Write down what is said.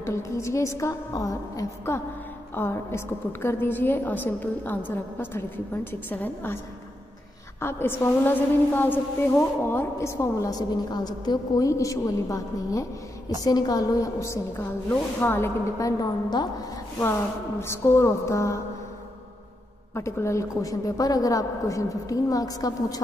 Total कीजिए इसका और एफ का और इसको पुट कर दीजिए और सिंपल आंसर आपके पास 33.67 आ जाएगा। आप इस फार्मूला से भी निकाल सकते हो और इस फार्मूला से भी निकाल सकते हो, कोई इशू वाली बात नहीं है, इससे निकाल लो या उससे निकाल लो। हाँ, लेकिन depend on the score of the particular question paper. अगर आपको क्वेश्चन 15 मार्क्स का पूछा।